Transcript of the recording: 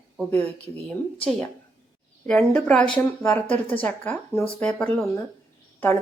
ഉപയോഗിക്കുകയും ചെയ്യാം. 2 പ്രാവശ്യം വറുത്തെടുത്ത ചക്ക ന്യൂസ് പേപ്പറിൽ ഒന്ന്.